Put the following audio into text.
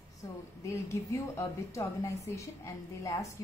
So they'll give you a bit organization and they'll ask you